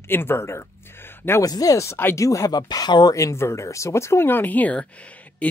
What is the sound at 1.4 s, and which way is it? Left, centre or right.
Speech, left.